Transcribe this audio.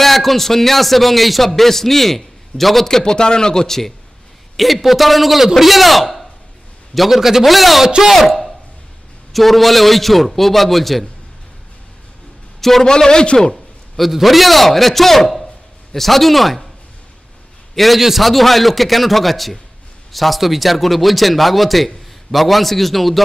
এখন সন্ন্যাস এবং এইসব বেশ নিয়ে জগৎকে প্রতারণা করছে। এই প্রতারণাগুলো ধরিয়ে দাও, জগৎ কাছে বলে দাও চোর, চোর বলে ওই চোর। প্রভুপাদ বলছেন চোর বলে ওই চোর, ধরিয়ে দাও, এরা চোর, এ সাধু নয়। এরা যদি সাধু হয় লোককে কেন ঠকাচ্ছে? শাস্ত্র বিচার করে বলছেন ভাগবতে ভগবান শ্রীকৃষ্ণ উদ্ধব।